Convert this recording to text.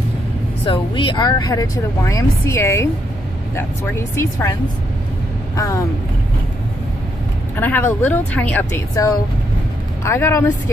So we are headed to the YMCA. That's where he sees friends. And I have a little tiny update. So I got on the scale.